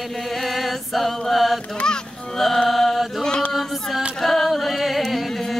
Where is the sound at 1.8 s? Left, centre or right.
Left.